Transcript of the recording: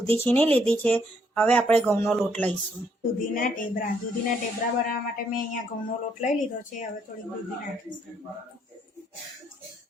દૂધી છીણી લીધી છે. હવે આપણે ઘઉંનો લોટ લઈશું. દૂધીના ઢેબરા બનાવવા માટે મેં અહીંયા ઘઉંનો લોટ લઈ લીધો છે. હવે થોડીક દૂધી નાખીશું.